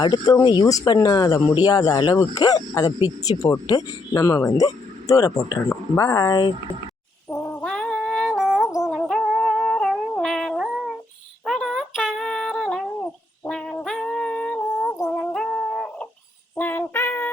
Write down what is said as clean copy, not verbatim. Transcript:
அடுத்தவங்க யூஸ் பண்ணாத முடியாத அளவுக்கு அதை பிச்சு போட்டு நம்ம வந்து தூர போட்டுறணும். பாய். நீதானே தினந்தோறும் நான் ஓட காரணம், நான் தானே தினந்தோறும் நான்.